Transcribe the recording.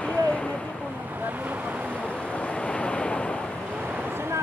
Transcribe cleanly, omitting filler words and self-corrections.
Iya, ino di ko nag-ano na kami. Sana.